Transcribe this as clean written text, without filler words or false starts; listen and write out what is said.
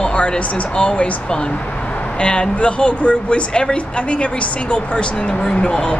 Artist is always fun. And the whole group was I think every single person in the room knew all